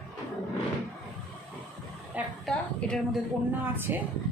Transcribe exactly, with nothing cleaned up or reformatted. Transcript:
একটা, এটার মধ্যে ওড়না আছে।